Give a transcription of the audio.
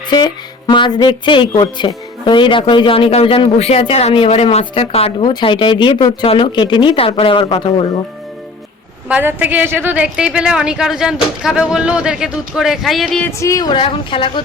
মাছ দেখছে, এই করছে। তো এই দেখো, এই যে অনিকা রুজান বসে আছে, আর আমি এবারে মাছটা কাটবো ছাইটাই দিয়ে। তো চলো কেটে নিই, তারপরে আবার কথা বলবো। বাজার থেকে এসে তো দেখতেই পেলে অনিকা রুজান দুধ খাবে বললো, ওদেরকে দুধ করে খাইয়ে দিয়েছি, ওরা এখন খেলা করছে।